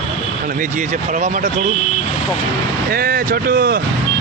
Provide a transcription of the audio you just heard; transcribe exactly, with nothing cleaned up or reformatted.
અને અમે જઈએ છીએ ફરવા માટે થોડું. એ છોટું.